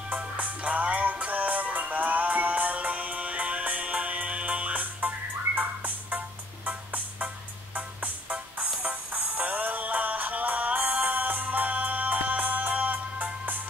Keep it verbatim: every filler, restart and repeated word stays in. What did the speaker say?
Kau kembali. Telah lama.